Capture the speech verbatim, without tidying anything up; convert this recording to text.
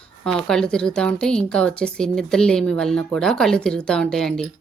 కళ్ళు తిరుగుతూ ఉంటాయి. ఇంకా వచ్చేసి నిద్రలేమి వలన కూడా కళ్ళు తిరుగుతూ ఉంటాయండి.